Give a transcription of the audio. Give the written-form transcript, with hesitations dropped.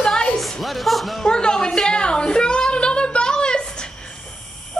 Ice! Oh, we're going down. Throw out another ballast!